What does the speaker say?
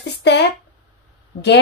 Step, get